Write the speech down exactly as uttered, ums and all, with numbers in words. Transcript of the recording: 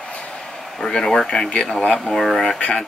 We're gonna work on getting a lot more uh, content.